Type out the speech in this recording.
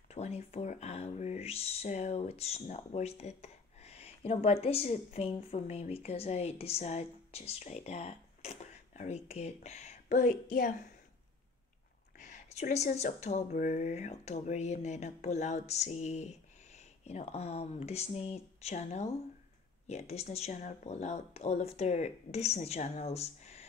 24 hours, so it's not worth it. But this is a thing for me because I decide just like that. I really good. But yeah, actually since October, yun na nag-pull out si Disney Channel. Yeah, Disney Channel pull out all of their Disney channels.